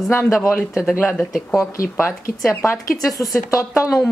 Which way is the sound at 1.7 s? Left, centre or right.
Left.